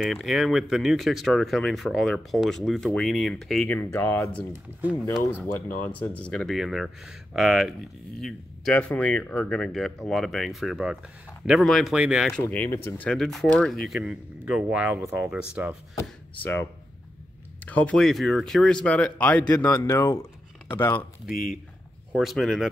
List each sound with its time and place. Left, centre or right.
0.0 s speech: centre
5.9 s speech: centre
15.9 s speech: centre
17.6 s speech: centre
21.3 s speech: left
22.1 s speech: centre